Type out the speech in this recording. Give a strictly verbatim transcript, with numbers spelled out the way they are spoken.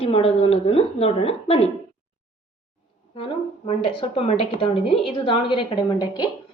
ಮಾಡೋದು ಅನ್ನೋದನ್ನು ನೋಡೋಣ ಬನ್ನಿ. ನಾನು ಮಂಡ ಸ್ವಲ್ಪ ಮಂಡಕ್ಕಿ ತೊಗೊಂಡಿದ್ದೀನಿ. ಇದು ದಾವಣಗೆರೆ ಕಡೆ ಮಂಡಕ್ಕಿ.